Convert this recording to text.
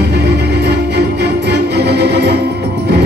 (no speech)